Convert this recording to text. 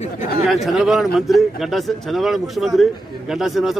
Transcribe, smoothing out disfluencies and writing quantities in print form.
ఇంకా ఆయన చంద్రబాబు నాయుడు మంత్రి, చంద్రబాబు నాయుడు ముఖ్యమంత్రి, గంటా శ్రీనివాస.